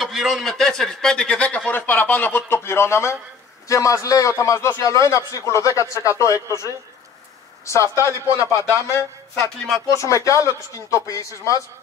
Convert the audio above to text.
Το πληρώνουμε 4, 5 και 10 φορές παραπάνω από ό,τι το πληρώναμε και μας λέει ότι θα μας δώσει άλλο ένα ψίχουλο 10% έκπτωση. Σε αυτά λοιπόν απαντάμε, θα κλιμακώσουμε κι άλλο τις κινητοποιήσεις μας.